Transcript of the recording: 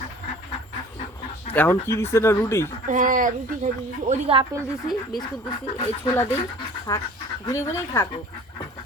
এখন কি দিচ্ছে এটা, রুটি? হ্যাঁ, রুটি খাইতে দিছি, ওইদিকে আপেল দিছি, বিস্কুট দিছি, এই ছোলা দিই, খাক, ঘুরে ঘুরেই খাকো।